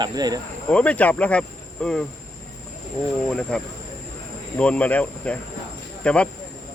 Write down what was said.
จับเรื่อยนะ โอ้ไม่จับแล้วครับ เออ โอ้นะครับ โดนมาแล้วนะแต่ว่า